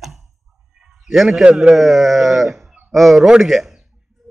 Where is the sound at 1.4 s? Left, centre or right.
Centre.